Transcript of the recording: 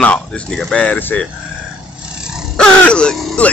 Out. This nigga bad as hell. Look, look.